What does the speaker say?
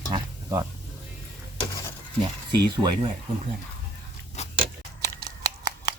นะก็ เนี่ยสีสวยด้วยเพื่อนๆ